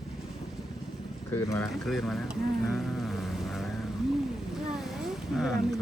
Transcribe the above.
คลื่นมาแล้วคลื่นมาแล้ว มาแล้ว ไหน